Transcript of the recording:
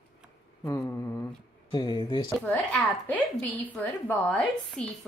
For apple, B for ball, C.